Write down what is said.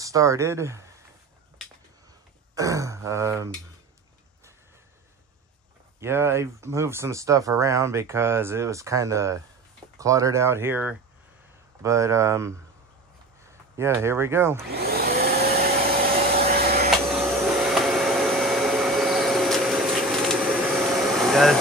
Started. Yeah, I've moved some stuff around because it was kind of cluttered out here. But yeah, here we go. You guys